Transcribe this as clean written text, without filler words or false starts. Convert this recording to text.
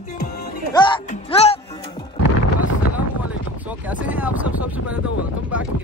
अस्सलामुअलैकुम। सो कैसे हैं आप सब? सबसे पहले तो welcome back.